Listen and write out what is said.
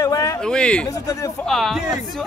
Wi. Men sou tande fò. Ah.